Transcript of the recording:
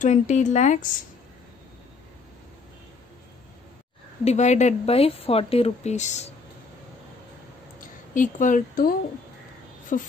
20 lakhs divided by 40 rupees equal to